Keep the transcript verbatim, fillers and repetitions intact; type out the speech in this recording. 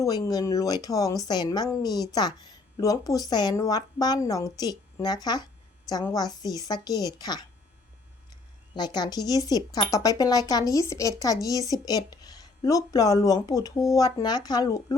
รวยเงินรวยทองแสนมั่งมีจ้ะหลวงปู่แสนวัดบ้านหนองจิกนะคะ จังหวัดศรีสะเกษค่ะ รายการที่ ยี่สิบ ค่ะ ต่อไปเป็นรายการที่ ยี่สิบเอ็ด ค่ะ ยี่สิบเอ็ด รูปหล่อหลวงปู่ทวดนะคะ